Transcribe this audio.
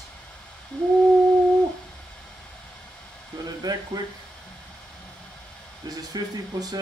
Woo! Turn it back quick. This is 50%.